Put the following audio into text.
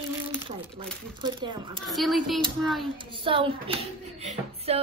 Things like you put them on silly things, Mariah. So.